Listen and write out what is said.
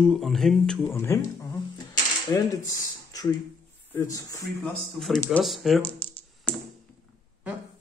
2 on him, 2 on him. And it's 3. It's 3 plus. 3 plus, yeah. Yeah.